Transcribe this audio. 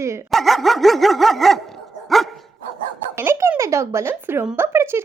எனக்கு இந்த talk balloons ரொம்ப பிடிச்சிருக்கு.